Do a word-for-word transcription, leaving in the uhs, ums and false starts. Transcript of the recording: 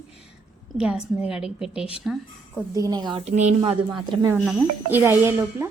Gas మీద కడిగి పెట్టేసిన. కొద్దిగానే కాబట్టి నేను మధు మాత్రమే ఉన్నాము. ఇది అయ్యే లోపల.